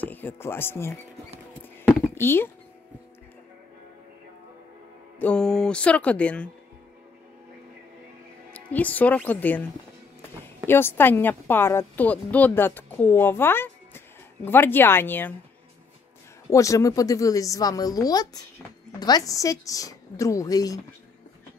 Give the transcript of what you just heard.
Які класні. І 41. І 41. І остання пара то додаткова Гвардіані. Отже, ми подивились з вами лот 22.